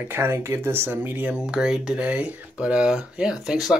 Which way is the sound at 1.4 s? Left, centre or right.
Centre.